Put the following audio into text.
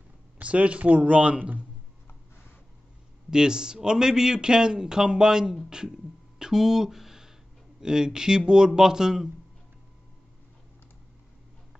Search for run this, or maybe you can combine two keyboard button.